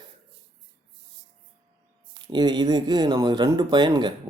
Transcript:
இதுக்கு நம்ம ரெண்டு பயனுங்க.